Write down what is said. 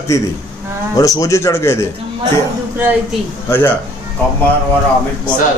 लगती थी और सोजे चढ़ गए थे। कमर भी दुख रही थी। अच्छा। कमर और अमित।